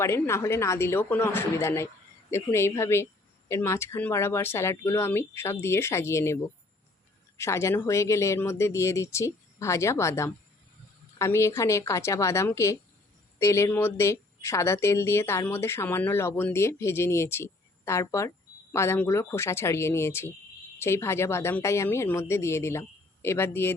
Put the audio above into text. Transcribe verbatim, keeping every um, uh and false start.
পারেন, না হলে না দিলেও কোনো অসুবিধা নাই। দেখুন, এইভাবে এর মাঝখান বরাবর স্যালাডগুলো আমি সব দিয়ে সাজিয়ে নেব। সাজানো হয়ে গেলে এর মধ্যে দিয়ে দিচ্ছি ভাজা বাদাম। আমি এখানে কাঁচা বাদামকে তেলের মধ্যে সাদা তেল দিয়ে তার মধ্যে সামান্য লবণ দিয়ে ভেজে নিয়েছি। তারপর বাদামগুলোর খোসা ছাড়িয়ে নিয়েছি। সেই ভাজা বাদামটাই আমি এর মধ্যে দিয়ে দিলাম। এবার দিয়ে।